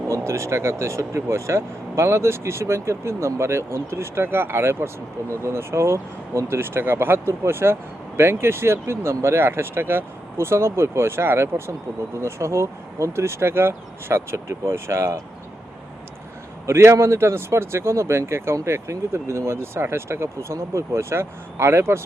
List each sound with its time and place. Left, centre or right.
0.1 s speech: right
16.6 s speech: right